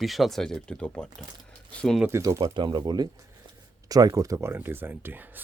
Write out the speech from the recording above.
বিশাল সাইজের একটি দোপাট্টা, সুন্নতি দোপাট্টা আমরা বলি। ট্রাই করতে পারেন ডিজাইনটি।